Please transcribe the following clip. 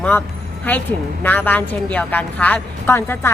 มอบให้ถึงหน้าบ้านเช่นเดียวกันครับ ก่อนจะจาก